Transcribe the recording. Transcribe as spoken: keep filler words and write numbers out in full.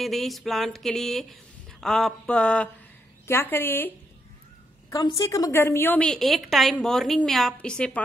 दें इस प्लांट के लिए। आप क्या करिए, कम से कम गर्मियों में एक टाइम मॉर्निंग में आप इसे।